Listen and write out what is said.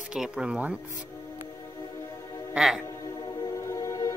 Escape room once. Huh.